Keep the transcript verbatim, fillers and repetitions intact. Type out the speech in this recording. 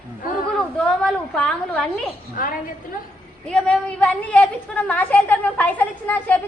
పురుగులు, దోమలు, పాములు అన్ని. ఇక మేము ఇవన్నీ చేపించుకున్నాం. మా చేతితో మేము పైసలు ఇచ్చినా. చేపి.